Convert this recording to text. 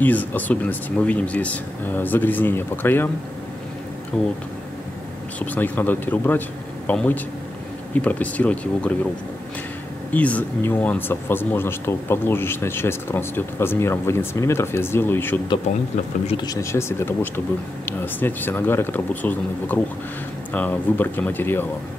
Из особенностей мы видим здесь загрязнение по краям. Вот. Собственно, их надо теперь убрать, помыть и протестировать его гравировку. Из нюансов, возможно, что подложечная часть, которая у нас идет размером в 11 мм, я сделаю еще дополнительно в промежуточной части для того, чтобы снять все нагары, которые будут созданы вокруг выборки материала.